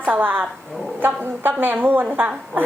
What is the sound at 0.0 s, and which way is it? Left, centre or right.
A woman's voice, right.